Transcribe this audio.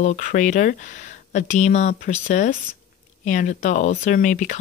Crater. Edema persists, and the ulcer may become